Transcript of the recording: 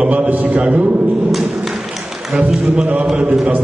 De Chicago. Merci tout le monde d'avoir fait le déplacement.